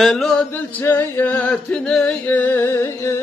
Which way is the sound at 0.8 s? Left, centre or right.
Left.